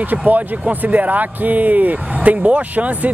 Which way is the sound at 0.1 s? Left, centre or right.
Right.